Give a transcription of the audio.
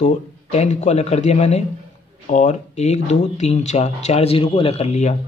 तो 10 को अलग कर दिया मैंने और 1 2 3 4, 4 0 को अलग कर लिया।